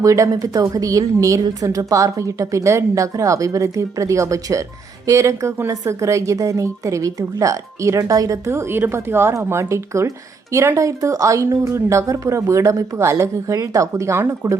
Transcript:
வீடமைப்பு தொகுதியில் நேரில் சென்று பார்வையிட்ட பின்னர் நகர அபிவிருத்தி பிரதி அமைச்சர் எரங்க குணசேகர இதனை தெரிவித்துள்ளார். 2026ஆம் ஆண்டிற்குள் 2500 நகர்ப்புற வீடமைப்பு அலகுகள் தகுதியான குடும்ப